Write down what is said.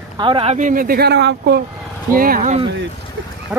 और अभी मैं दिखा रहा हूँ आपको, ये हम।